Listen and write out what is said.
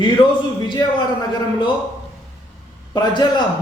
ఈరోజు విజయవాడ నగరంలో ప్రజల